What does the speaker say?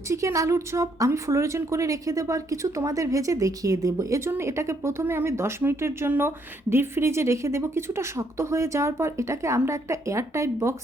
Chicken আলুর chop আমি frozen করে রেখে দেবো আর কিছু তোমাদের ভেজে দেখিয়ে দেবো। এজন্য এটাকে প্রথমে আমি 10 মিনিটের জন্য ডিপ ফ্রিজে রেখে দেবো। কিছুটা শক্ত হয়ে যাওয়ার পর এটাকে আমরা একটা এয়ারটাইট বক্স।